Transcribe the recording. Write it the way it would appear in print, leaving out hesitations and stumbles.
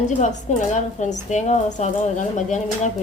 Lunch பாக்ஸுக்கு நல்லாயிருக்கும் friends தேங்காய் சாதம். அதனால மத்தியானம் வீணாக.